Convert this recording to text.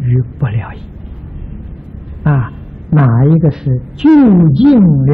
与不了义？啊，哪一个是究竟？